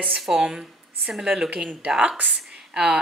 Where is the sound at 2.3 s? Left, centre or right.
Centre.